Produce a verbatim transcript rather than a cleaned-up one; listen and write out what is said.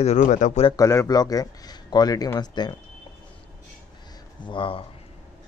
ज़रूर बताओ। पूरा कलर ब्लॉक है, क्वालिटी मस्त है। वाह।